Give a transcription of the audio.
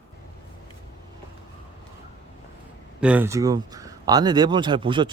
네, 지금 안에 내부는 잘 보셨죠?